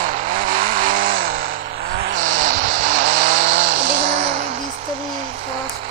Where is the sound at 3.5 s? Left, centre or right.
Right.